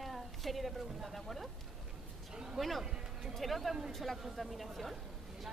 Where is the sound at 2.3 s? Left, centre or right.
Right.